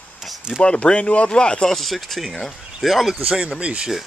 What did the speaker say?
You bought a brand new off the lot. I thought it was a 16, huh? They all look the same to me, shit.